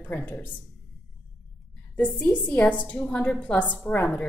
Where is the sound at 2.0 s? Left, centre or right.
Centre.